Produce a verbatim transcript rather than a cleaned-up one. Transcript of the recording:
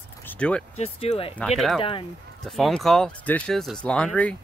Just do it. Just do it. Get it Knock it out. done. It's a phone call, it's dishes, it's laundry.